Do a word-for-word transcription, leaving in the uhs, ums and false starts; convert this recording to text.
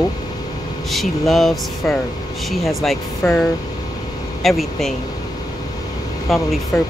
She loves fur. She has like fur everything. Probably fur.